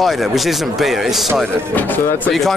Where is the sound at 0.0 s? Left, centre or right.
Centre.